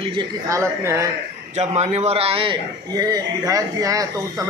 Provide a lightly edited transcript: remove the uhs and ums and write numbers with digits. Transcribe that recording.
लीजिए किस हालत में है। जब मान्यवर आए, ये विधायक जी आए तो उस समय।